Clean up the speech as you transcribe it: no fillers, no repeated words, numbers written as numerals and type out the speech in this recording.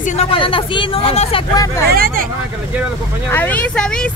Si uno cuando anda así, uno no se acuerda. Espérate. Que le lleve a los compañeros. Avisa, avisa.